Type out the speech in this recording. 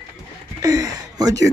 What you